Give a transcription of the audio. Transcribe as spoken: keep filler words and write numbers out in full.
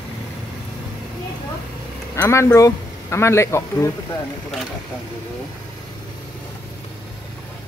Aman, Bro. Aman lek kok, Bro. Kurang padang dulu.